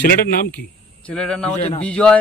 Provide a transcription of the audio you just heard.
ছেলেটার নাম কি? ছেলেটার নাম হচ্ছে বিজয়।